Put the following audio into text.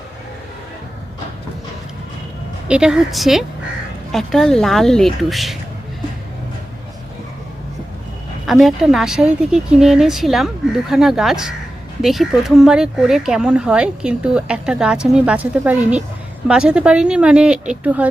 এটা হচ্ছে একটা লাল লেটুস। আমি একটা নার্সারি থেকে কিনে এনেছিলাম দুখানা গাছ, দেখি প্রথমবারে করে কেমন হয়, কিন্তু একটা গাছ আমি বাঁচাতে পারিনি মানে একটু হয়তো।